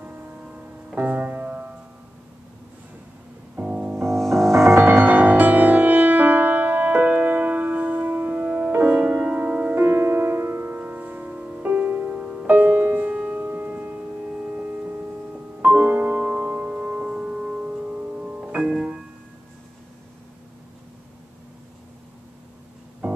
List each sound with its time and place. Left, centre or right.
0.0 s music: centre
3.5 s music: centre
4.1 s music: centre
4.8 s music: right